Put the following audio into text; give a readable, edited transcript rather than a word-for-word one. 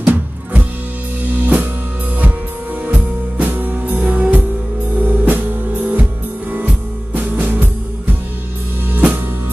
(no speech)